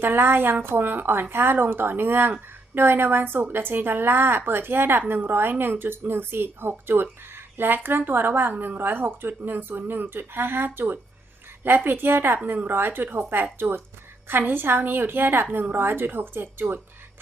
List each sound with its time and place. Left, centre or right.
0.0 s a woman's voice: right